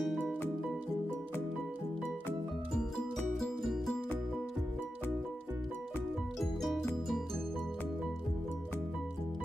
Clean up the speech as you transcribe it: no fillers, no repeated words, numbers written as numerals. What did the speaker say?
(no speech)